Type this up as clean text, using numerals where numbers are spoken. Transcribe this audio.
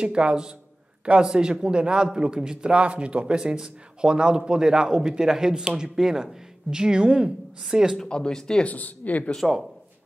Caso, caso seja condenado pelo crime de tráfico de entorpecentes, Ronaldo poderá obter a redução de pena de 1/6 a 2/3. E aí, pessoal?